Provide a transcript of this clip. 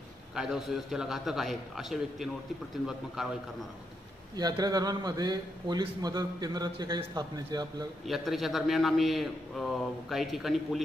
कायदा सुव्यवस्थेला घातक आहेत, अशा व्यक्तींवरती प्रतिबंधात्मक कारवाई करणार आहोत. यात्रेदरम्यानमध्ये पोलीस मदत केंद्राचे काही स्थापनेचे आपलं? यात्रेच्या दरम्यान आम्ही काही ठिकाणी पोलीस.